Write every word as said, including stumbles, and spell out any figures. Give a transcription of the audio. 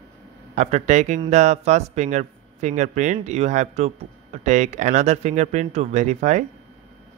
After taking the first finger fingerprint, you have to take another fingerprint to verify.